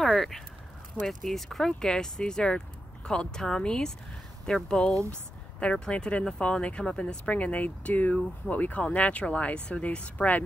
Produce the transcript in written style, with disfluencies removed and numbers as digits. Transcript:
Start with these crocus. These are called Tommies. They're bulbs that are planted in the fall and they come up in the spring and they do what we call naturalize. So they spread.